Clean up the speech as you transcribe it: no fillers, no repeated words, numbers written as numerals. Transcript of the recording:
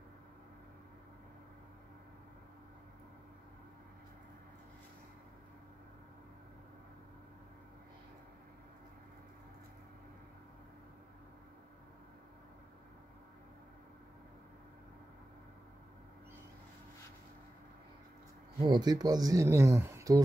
Вот, и под зеленью тоже.